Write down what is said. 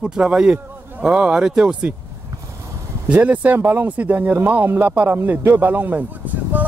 Pour travailler. Oh, arrêtez aussi. J'ai laissé un ballon aussi dernièrement, on ne me l'a pas ramené. Deux ballons même.